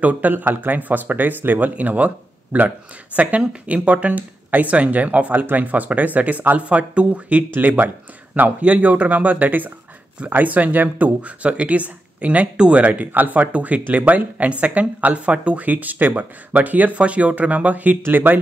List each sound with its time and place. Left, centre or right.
0.0 s speech: right
7.5 s speech: right